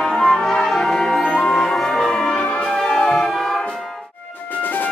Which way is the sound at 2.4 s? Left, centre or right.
Left.